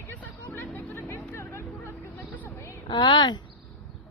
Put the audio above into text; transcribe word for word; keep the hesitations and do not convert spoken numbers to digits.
Ay.